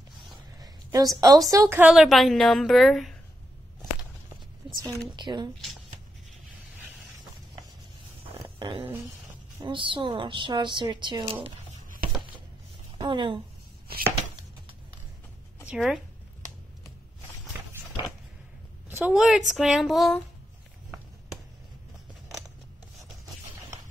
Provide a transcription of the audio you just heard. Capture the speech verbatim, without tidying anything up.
There's also color by number. That's really cute. Um, also a shots here too. Oh no. It's her. So word scramble.